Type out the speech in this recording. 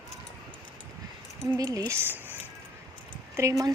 Ang bilis. 3 months.